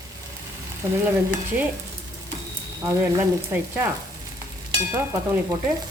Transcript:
இப்போ நல்லா வெந்துடுச்சு. அது எல்லாம் மிக்ஸ் ஆகிடுச்சா? இப்போ கொத்தமல்லி போட்டு.